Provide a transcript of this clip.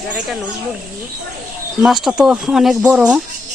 মাছটা তো অনেক বড়।